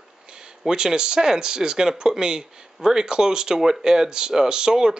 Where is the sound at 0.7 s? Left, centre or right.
Centre.